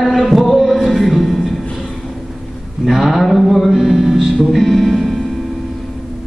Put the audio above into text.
The poets agreed. Not a word was spoken.